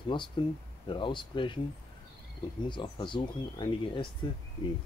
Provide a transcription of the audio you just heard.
Knospen herausbrechen und muss auch versuchen, einige Äste wie